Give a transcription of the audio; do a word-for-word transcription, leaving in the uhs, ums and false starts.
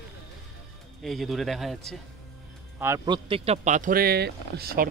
এই যে দূরে দেখা যাচ্ছে। আর প্রত্যেকটা পাথরে সরকার।